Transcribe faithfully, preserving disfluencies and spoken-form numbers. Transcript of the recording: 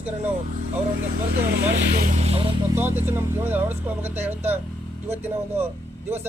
ನಾವು ಅವರ ಒಂದು ಸ್ಮರಣೆಯನ್ನು ಮಾಡಬೇಕು, ಅವರ ಒಂದು ತತ್ವಾದರ್ಶ ನಮ್ಮ ಜೀವನದಲ್ಲಿ ಅಳವಡಿಸ್ಕೊಳ್ಬೇಕಂತ ಹೇಳ್ತಾ ಇವತ್ತಿನ ಒಂದು ದಿವಸ.